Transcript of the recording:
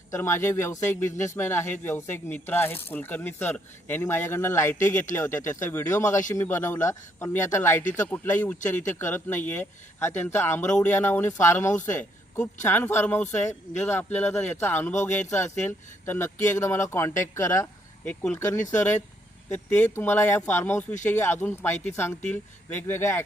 तर माझे व्यावसायिक बिझनेसमॅन आहेत, व्यावसायिक मित्र आहेत कुलकर्णी सर, यांनी माझ्याकडनं लाईटी घेतल्या होत्या. त्याचा व्हिडिओ मगाशी मी बनवला, पण मी आता लाईटीचा कुठलाही उच्चार इथे करत नाही आहे. हा त्यांचा आमरवड या नावाने फार्म हाऊस आहे. खूप छान फार्म हाऊस आहे. जर आपल्याला याचा अनुभव घ्यायचा असेल तर नक्की एकदा मला कॉन्टॅक्ट करा. एक कुलकर्णी सर आहेत, तर ते तुम्हाला या फार्म हाऊसविषयी अजून माहिती सांगतील वेगवेगळ्या.